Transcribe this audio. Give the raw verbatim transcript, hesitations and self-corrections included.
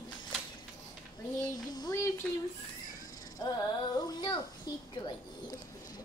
Here's the blue juice. Oh no, Peter.